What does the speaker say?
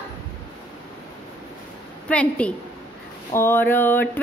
20 और।